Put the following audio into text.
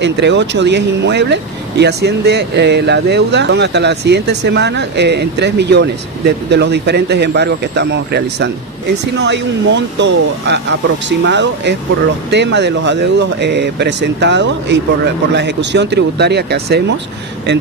Entre 8 o 10 inmuebles y asciende la deuda hasta la siguiente semana en 3 millones de los diferentes embargos que estamos realizando. En sí no hay un monto aproximado, es por los temas de los adeudos presentados y por la ejecución tributaria que hacemos.